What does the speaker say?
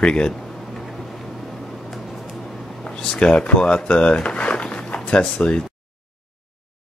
Pretty good. Just gotta pull out the test lead.